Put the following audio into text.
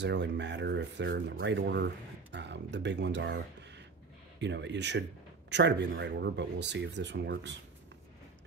Necessarily matter if they're in the right order. The big ones are, you know, it should try to be in the right order, but we'll see if this one works.